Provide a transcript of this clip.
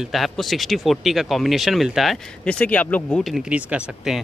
मिलता है, आपको 60-40 का कॉम्बिनेशन मिलता है, जिससे कि आप लोग बूट इंक्रीज़ कर सकते हैं।